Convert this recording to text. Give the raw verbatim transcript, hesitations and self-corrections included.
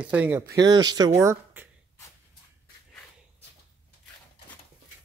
Everything appears to work.